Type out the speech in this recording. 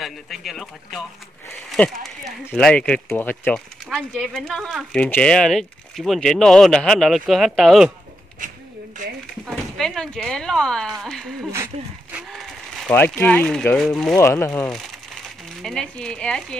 Lấy cái tua hết cho. Ăn chế bên nó ha. Dùng chế à, đấy, chỉ muốn chế nó là hát nào là cơ hát tao. Bên nó chế lo à. Có ai kia gỡ mua nó ha. Anh chị.